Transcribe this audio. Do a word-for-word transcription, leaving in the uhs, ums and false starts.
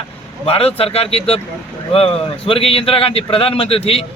भारत सरकार की जब अ, स्वर्गीय इंदिरा गांधी प्रधानमंत्री थी।